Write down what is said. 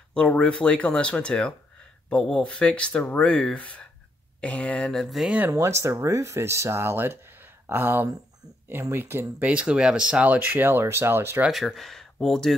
Little roof leak on this one too, but we'll fix the roof. And then once the roof is solid, and we can basically, we have a solid shell or a solid structure, we'll do